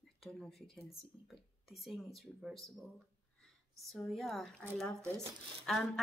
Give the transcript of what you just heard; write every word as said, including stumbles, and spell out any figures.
I don't know if you can see, but they're saying it's reversible. So yeah, I love this. Um.